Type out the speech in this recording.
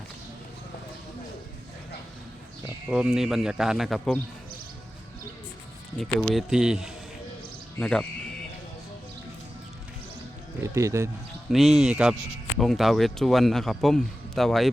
ครับผมนี่บรรยากาศนะครับผม นี่คือเวที นะครับ เวทีนี่ครับองค์ท้าวเวสสุวรรณนะครับผมถวาย